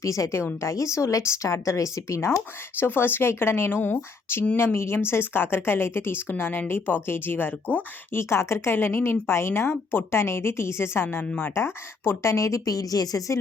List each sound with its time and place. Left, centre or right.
0.0 s a woman's voice: left
2.7 s speech: left
8.1 s a woman's voice: left